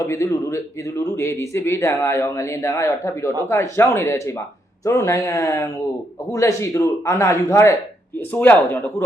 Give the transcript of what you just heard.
ပြည်သူလူထုတွေဒီစစ်ဘေးဒဏ်ကရောငလျင်ဒဏ်ကရောထပ်ပြီးတော့ဒုက္ခရောက်နေတဲ့အချိန်မှာကျွန်တော်တို့နိုင်ငံကိုအခုလက်ရှိသူတို့အာဏာယူထားတဲ့ဒီအစိုးရကိုကျွန်တော်တခု။